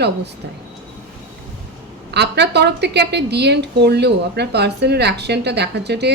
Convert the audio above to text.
অবস্থায়। আপনার তরফ থেকে আপনি the end করলেও আপনার পার্সনের অ্যাকশনটা দেখার জন্য।